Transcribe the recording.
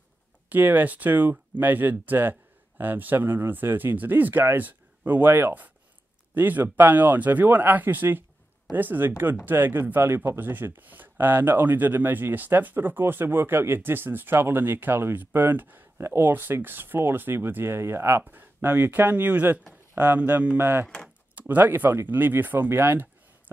Gear S2 measured 713. So these guys were way off. These were bang on. So if you want accuracy, this is a good value proposition. Not only do they measure your steps, but of course they work out your distance traveled and your calories burned. And it all syncs flawlessly with your app. Now you can use it without your phone. You can leave your phone behind.